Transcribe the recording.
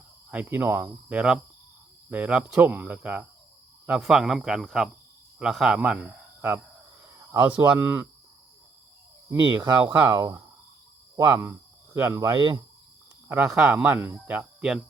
ให้พี่น้องได้รับชมแล้วก็ รับฟังนำกันครับ ราคามันครับ เอาส่วน มีข่าวความเคลื่อนไหว ราคามันจะเปลี่ยน